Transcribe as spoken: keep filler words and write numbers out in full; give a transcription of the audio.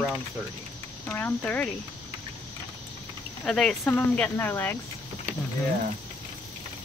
Around thirty. Around thirty. Are they, some of them getting their legs? Mm-hmm. Yeah.